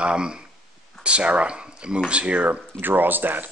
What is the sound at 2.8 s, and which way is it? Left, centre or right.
Speech, right.